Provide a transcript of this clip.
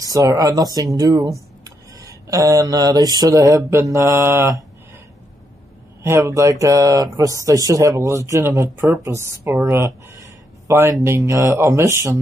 Are nothing new, and they should have been have like of course they should have a legitimate purpose for finding omission.